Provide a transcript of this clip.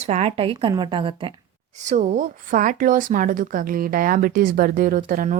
Fat ಆಗಿ convert ಆಗುತ್ತೆ. So fat loss ಮಾಡೋದಕ್ಕಾಗಲಿ, diabetes ಬರದೇ ಇರೋ ಥರ.